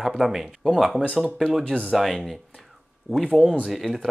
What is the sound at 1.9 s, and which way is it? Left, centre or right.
Speech, centre.